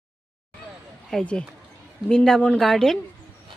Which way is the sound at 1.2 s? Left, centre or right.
Centre.